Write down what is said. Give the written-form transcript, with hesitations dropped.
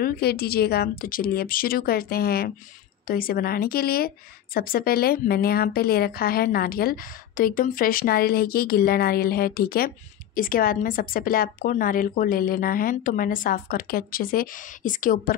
कर दीजिएगा। तो चलिए अब शुरू करते हैं। तो इसे बनाने के लिए सबसे पहले मैंने यहाँ पे ले रखा है नारियल। तो एकदम फ्रेश नारियल है, ये गिल्ला नारियल है, ठीक है। इसके बाद में सबसे पहले आपको नारियल को ले लेना है। तो मैंने साफ़ करके अच्छे से इसके ऊपर